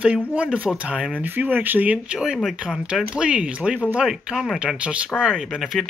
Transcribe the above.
A wonderful time, and if you actually enjoy my content, please leave a like, comment, and subscribe. And if you